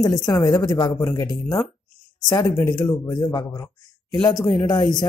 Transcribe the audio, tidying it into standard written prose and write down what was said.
இந்த லிஸ்ட்டில் நம்ம எதை பற்றி பார்க்க போகிறோம்னு கேட்டிங்கன்னா, சாட்விக் பெனடிக்ட் பற்றி தான் பார்க்க போகிறோம். எல்லாத்துக்கும் என்னடா.